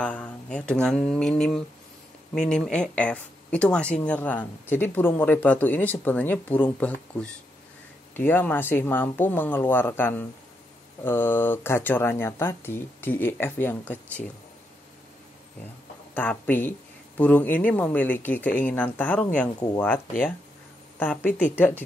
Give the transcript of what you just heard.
Ya, dengan minim minim EF itu masih nyerang. Jadi burung murai batu ini sebenarnya burung bagus. Dia masih mampu mengeluarkan gacorannya tadi di EF yang kecil. Ya. Tapi burung ini memiliki keinginan tarung yang kuat ya, tapi tidak di